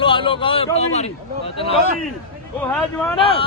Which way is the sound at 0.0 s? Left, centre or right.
Centre.